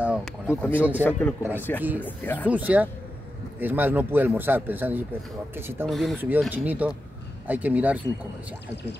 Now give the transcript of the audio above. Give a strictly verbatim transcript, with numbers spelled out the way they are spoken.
Con la Tú también no te saltes los comerciales. Sucia. Es más, no pude almorzar pensando, pero ¿qué? Si estamos viendo su video del chinito, hay que mirar su comercial.